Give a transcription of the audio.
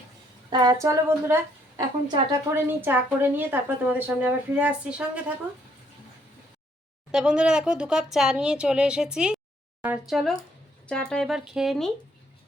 তা চলো বন্ধুরা, এখন চাটা করে নিই, চা করে নিয়ে তারপর তোমাদের সামনে আবার ফিরে আসছি, সঙ্গে থাকো। তা বন্ধুরা দেখো, 2 কাপ চা নিয়ে চলে এসেছি। আর চলো চাটা এবার খেয়ে নিই।